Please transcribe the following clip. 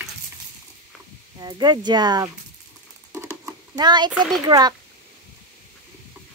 Good job. Now it's a big rock.